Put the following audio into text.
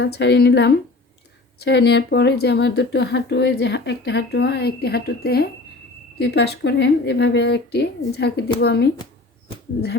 ছাড়িয়ে নিলাম। ছাড়িয়ে নেওয়ার পরে যে আমার দুটো হাঁটু, এই যে একটা হাঁটু আর একটি হাঁটুতে দুই পাশ করে এভাবে একটি ঝাঁকি দিব আমি।